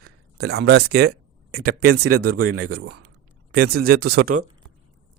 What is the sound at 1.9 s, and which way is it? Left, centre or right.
Speech, right.